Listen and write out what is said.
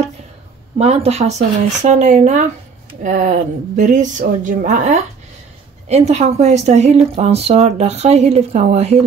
Maanta waxaa sameysanaynaa bariis oo jimco ah. Inta waxaan ku haystaa hilib aan soo dhaqay. Hilibkan waa hilib.